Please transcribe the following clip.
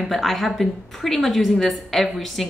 But I have been pretty much using this every single